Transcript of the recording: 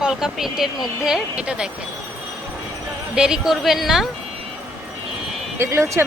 কলকা প্রিন্টের মধ্যে। এটা দেখেন, দেরি করবেন না। এগুলো হচ্ছে।